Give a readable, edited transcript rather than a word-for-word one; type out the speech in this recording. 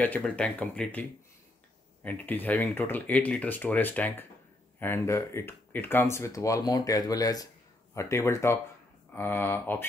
Detachable tank completely, and it is having total 8-liter storage tank, and it comes with wall mount as well as a tabletop option.